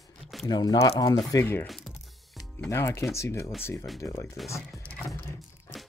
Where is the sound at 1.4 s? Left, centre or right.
Left.